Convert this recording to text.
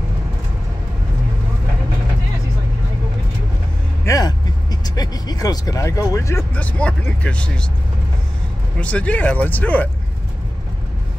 And he even asked, he's like, "Can I go with you?" Yeah. He goes, "Can I go with you this morning?" Because she's... I said, "Yeah, let's do it."